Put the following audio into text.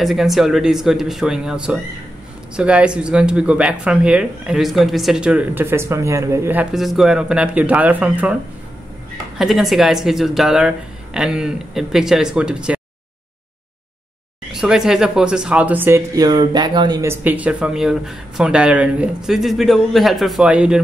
As you can see, already it's going to be showing also. So guys, it's going to be go back from here and it's going to be set your interface from here anyway. You have to just go and open up your dialer from phone. As you can see guys, here's your dialer and a picture is going to be changed. So guys, here's the process how to set your background image picture from your phone dialer anyway. So this video will be helpful for you. Don't